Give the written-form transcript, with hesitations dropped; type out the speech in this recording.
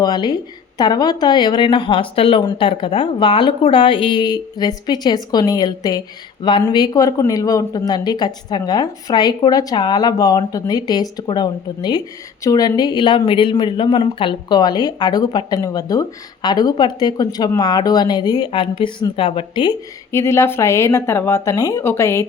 తర్వాత ఎవరైనా హాస్టల్లో ఉంటారు కదా, వాళ్ళు కూడా ఈ రెసిపీ చేసుకొని వెళ్తే 1 వీక్ వరకు నిల్వ ఉంటుందండి ఖచ్చితంగా. ఫ్రై కూడా చాలా బాగుంటుంది, టేస్ట్ కూడా ఉంటుంది. చూడండి, ఇలా మిడిల్లో మనం కలుపుకోవాలి, అడుగు పట్టనివ్వద్దు. అడుగు పడితే కొంచెం మాడు అనేది అనిపిస్తుంది కాబట్టి ఇది ఇలా ఫ్రై అయిన తర్వాతనే ఒక 8